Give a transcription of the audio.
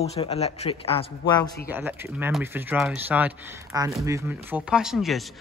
Also electric as well, so you get electric memory for the driver's side and movement for passengers.